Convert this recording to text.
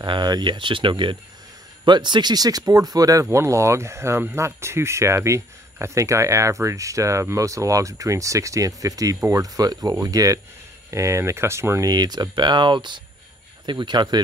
Yeah, it's just no good. But 66 board foot out of one log, not too shabby. I think I averaged most of the logs between 60 and 50 board foot is what we'll get. And the customer needs about, I think we calculated